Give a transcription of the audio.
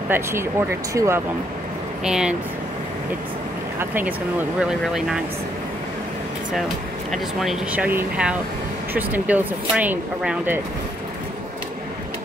But she ordered two of them, and I think it's going to look really, really nice. So I just wanted to show you how Tristan builds a frame around it.